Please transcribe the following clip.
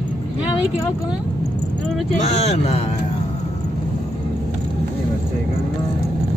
Ñawiyki ukun ruruchayki. Mana. Ima chay kanman.